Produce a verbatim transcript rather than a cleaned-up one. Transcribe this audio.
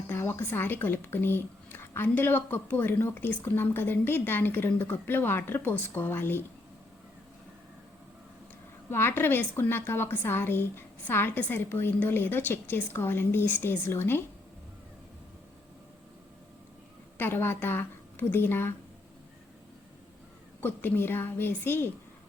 ఒకసారి కలుపుకుని అందులో ఒక కప్పు వరినూక తీసుకున్నాం కదండి, దానికి రెండు కప్పుల వాటర్ పోసుకోవాలి. వాటర్ వేసుకున్నాక ఒకసారి సాల్ట్ సరిపోయిందో లేదో చెక్ చేసుకోవాలండి ఈ స్టేజ్లోనే. తర్వాత పుదీనా, కొత్తిమీర వేసి.